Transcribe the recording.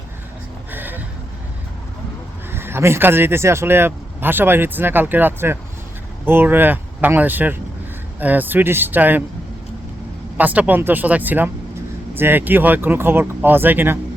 আমি কাজে যেতেছি, আসলে ভাষা বাইর হইতেছে না। কালকে রাত্রে ভোর বাংলাদেশের সুইডিশ টাইম 5টা পর্যন্ত সজাগ ছিলাম যে কি হয়, কোনো খবর পাওয়া যায় কিনা।